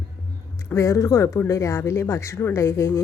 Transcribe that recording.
വേറൊരു കുഴപ്പമുണ്ട്, രാവിലെ ഭക്ഷണം ഉണ്ടാക്കി കഴിഞ്ഞ്.